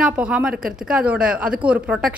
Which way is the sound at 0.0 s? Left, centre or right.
Centre.